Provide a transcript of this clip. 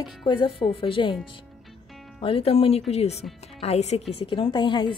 Que coisa fofa, gente. Olha o tamanico disso. Ah, esse aqui não tá enraizado.